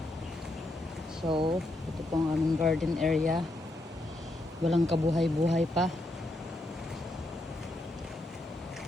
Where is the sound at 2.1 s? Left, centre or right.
Centre.